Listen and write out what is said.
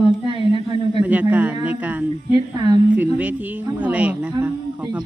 บอกได้นะคะหนูก็ บรรยากาศในการ เฮ็ดตาม ขึ้นเวทีมื้อแรกนะคะ ของ